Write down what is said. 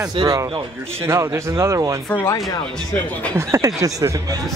Bro. No, you're sitting. No, there's another one. For right now, you're sitting. Just sitting.